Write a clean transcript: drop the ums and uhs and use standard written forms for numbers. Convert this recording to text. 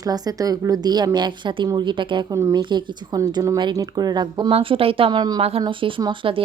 আছে, তো এগুলো দিয়ে আমি একসাথে মুরগিটাকে এখন মেখে কিছুক্ষণের জন্য ম্যারিনেট করে রাখবো। মাংসটাই তো আমার মাখানো শেষ মশলা দিয়ে।